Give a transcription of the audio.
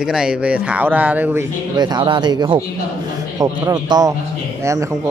Cái này về tháo ra đây quý vị, về tháo ra thì cái hộp rất là to, em thì không có.